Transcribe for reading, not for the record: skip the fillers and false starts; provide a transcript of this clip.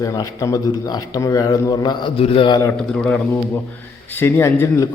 അഷ്ടമ വ്യാഴം എന്ന് പറഞ്ഞാൽ ദുരിത കാലഘട്ടത്തിലൂടെ കടന്നു പോകുമ്പോൾ ശനി 5-ൽ നിൽക്കും.